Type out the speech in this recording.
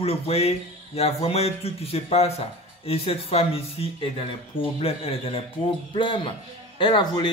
Vous le voyez, il y a vraiment un truc qui se passe. Et cette femme ici est dans les problèmes. Elle est dans les problèmes. Elle a volé.